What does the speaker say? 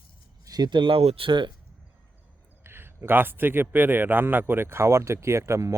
শীতের লাউ হচ্ছে গাছ থেকে পেরে রান্না করে খাওয়ার যে কি একটা।